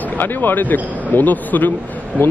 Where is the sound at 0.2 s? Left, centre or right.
Left.